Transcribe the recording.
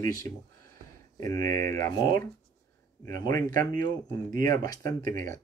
En el amor, en cambio, un día bastante negativo.